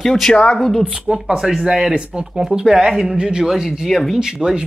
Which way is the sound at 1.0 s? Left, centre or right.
Right.